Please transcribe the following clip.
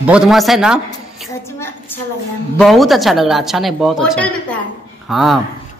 बहुत मस्त है ना? सच में अच्छा लग रहा है। बहुत अच्छा लग रहा है। अच्छा नहीं, बहुत अच्छा। होटल में है। हाँ।